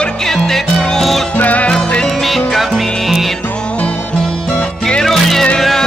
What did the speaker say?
Porque te cruzas en mi camino. Quiero llegar.